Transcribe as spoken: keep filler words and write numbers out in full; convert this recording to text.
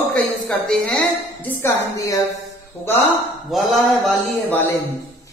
का यूज करते हैं, जिसका हिंदी अर्थ होगा वाला है, वाली है, वाले हैं।